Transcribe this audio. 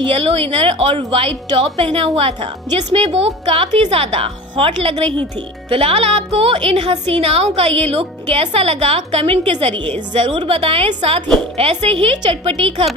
Yellow inner और white top पहना हुआ था, जिसमें वो काफी ज्यादा हॉट लग रही थी। फिलहाल आपको इन हसीनाओं का ये लुक कैसा लगा कमेंट के जरिए जरूर बताएं। साथ ही ऐसे ही चटपटी खबरें।